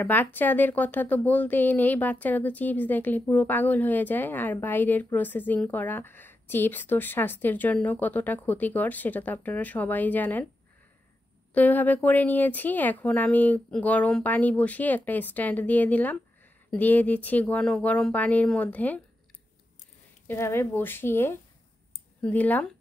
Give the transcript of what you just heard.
বাচ্চাদের কথা তো বলতেই নেই, বাচ্চারা তো চিপস দেখলে পুরো পাগল হয়ে যায়। আর বাইরের প্রসেসিং করা চিপস তো স্বাস্থ্যের জন্য কতটা ক্ষতিকর সেটা তো আপনারা সবাই জানেন। তো এভাবে করে নিয়েছি। এখন আমি গরম পানি বসিয়ে একটা স্ট্যান্ড দিয়ে দিলাম, দিয়ে দিচ্ছি ঘন গরম পানির মধ্যে এভাবে বসিয়ে দিলাম।